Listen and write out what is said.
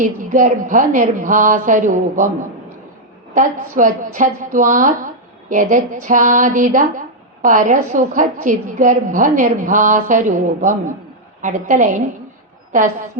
ചിദ്ഗർഭനിർഭാസരൂപം. തത്സ്വച്ഛത്വാത് യദച്ഛാദിത പരസുഖ ചിദ്ഗർഭനിർഭാസരൂപം. അടുത്ത ലൈൻ.